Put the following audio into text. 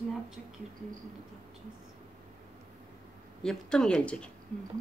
Ne yapacak? Kirpiği burada takacağız. Yapıp da mı gelecek? Hı hı.